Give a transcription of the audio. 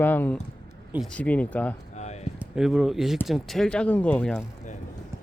이 집이니까 아, 예. 일부러 예식장 제일 작은 거 그냥. 네.